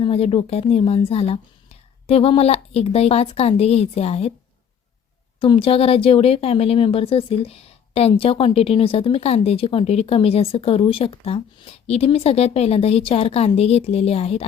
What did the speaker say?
माझ्या डोक्यात निर्माण झाला. तेव्हा मला एकदा 5 कांदे घ्यायचे आहेत. तुमच्या घरात जेवढे फॅमिली मेंबर्स असतील त्यांच्या क्वांटिटीनुसार तुम्ही कांद्याची क्वांटिटी कमी जास्त करू शकता. इथे मी सगळ्यात पहिल्यांदा हे 4 कांदे घेतलेले आहेत.